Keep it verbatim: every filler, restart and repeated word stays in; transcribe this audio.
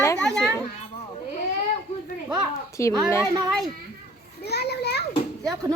แล้ว ทีมเลย มาไว้ เดือนเร็วๆเดี๋ยวขน